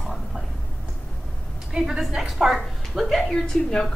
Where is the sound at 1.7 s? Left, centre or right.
Centre.